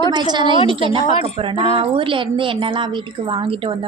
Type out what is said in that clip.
My channel. இன்றைக்கி என்ன பார்க்க போகிறோன்னா, ஊர்லேருந்து என்னெல்லாம் வீட்டுக்கு வாங்கிட்டு வந்தோம்.